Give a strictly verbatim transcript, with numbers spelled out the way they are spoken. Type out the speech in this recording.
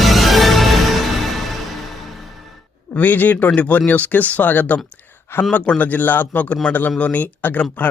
VG twenty four న్యూస్కి స్వాగతం. హన్మకొండ జిల్లా ఆత్మకూరు మండలంలోని అగ్రంపహాడ్.